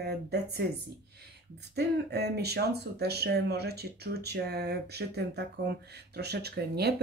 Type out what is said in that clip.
decyzji. W tym miesiącu też możecie czuć przy tym taką troszeczkę